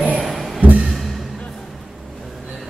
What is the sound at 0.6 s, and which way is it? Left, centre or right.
Music, right.